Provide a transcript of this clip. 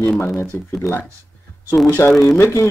Magnetic field lines. So we shall be making